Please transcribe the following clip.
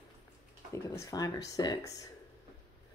I think it was 5 or 6.